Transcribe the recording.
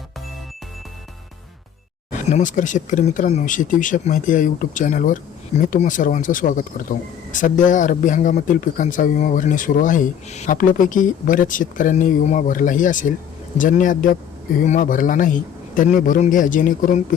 नमस्कार शेतकरी मित्रांनो, शेतीविषयक माहिती या यूट्यूब चॅनलवर मी तुम्हा सर्वांचं स्वागत करतो. सध्या रब्बी हंगामातील पिकांचा विमा भरणे सुरू आहे. आपल्यापैकी बऱ्याच शेतकऱ्यांनी विमा भरलाही असेल. ज्यांनी अद्याप विमा भरला नाही त्यांनी भरून घ्या, जेणेकरून.